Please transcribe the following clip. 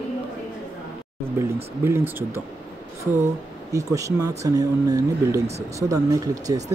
Buildings చూద్దాం. So ఈ question marks అనేవి ఉన్నాయన్ని బిల్డింగ్స్. సో దాని మీద క్లిక్ చేస్తే.